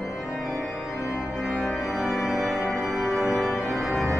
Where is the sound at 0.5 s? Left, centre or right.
Left.